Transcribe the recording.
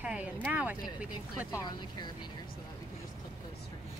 Okay, and now I think we can clip on the carabiner so that we can just clip the string.